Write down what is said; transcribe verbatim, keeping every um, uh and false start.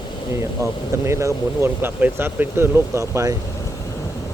นี่ออกทางนี้แล้วก็หมุนวนกลับไปซัดเป็นคลื่นลูกต่อไป